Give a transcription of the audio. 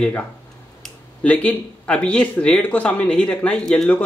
लगेगा। लेकिन अभी ये रेड को सामने नहीं रखना है, येलो को।